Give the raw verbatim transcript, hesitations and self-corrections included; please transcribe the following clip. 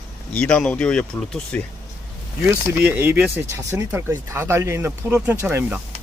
이 단 오디오에 블루투스에 유에스비에 에이비에스에 차선 이탈까지 다 달려있는 풀옵션 차량입니다.